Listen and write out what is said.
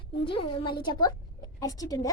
ഇഞ്ചി മല്ലിച്ചപ്പ് അരച്ചിട്ടുണ്ട്.